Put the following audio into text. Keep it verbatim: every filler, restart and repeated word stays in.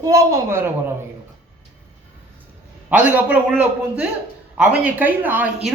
கோபம் வேற வரும் அவங்களுக்கு. அதுக்கப்புறம் உள்ளே பூந்து அவங்க கையில்.